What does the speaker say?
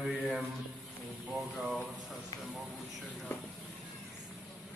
Vjerujem u Boga Oca Svemogućega.